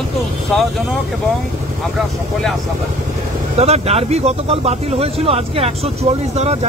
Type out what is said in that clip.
অত্যন্ত উৎসাহজনক এবং আমরা সকলে আশাবাদী। দাদা, ডার্বি গতকাল বাতিল হয়েছিল, আজকে 144 ধারা।